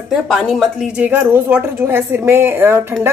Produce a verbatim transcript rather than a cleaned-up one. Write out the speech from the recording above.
सकते हैं, पानी मत लीजिएगा। रोज वाटर जो है सिर में ठंडक।